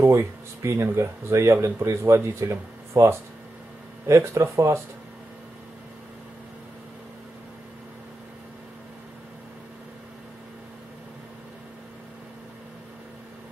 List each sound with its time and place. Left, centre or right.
0.0 s speech: right